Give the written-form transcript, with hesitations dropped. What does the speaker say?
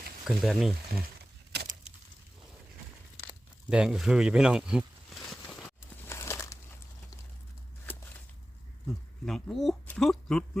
ขึ้นแบบนี้นะ แดงอื้ออยู่พี่น้อง พี่น้อง อู้ หลุด